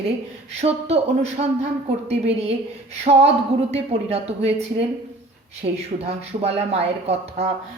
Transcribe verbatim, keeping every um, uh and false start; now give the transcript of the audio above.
সত্য অনুসন্ধান করতে বেরিয়ে সদ্গুরুতে পরিণত হয়েছিলেন, সেই সুধাংশুবালা মায়ের কথা।